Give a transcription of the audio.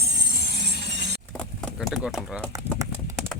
గట్టి కొట్టండి రా.